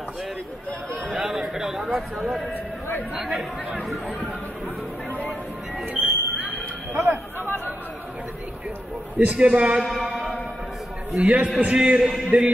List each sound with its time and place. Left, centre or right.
1.1 s a man's voice: centre
5.9 s a sound: centre
6.9 s speech: right
7.3 s speech: left
9.2 s a man's voice: right
9.8 s speech: centre
11.1 s a man's voice: right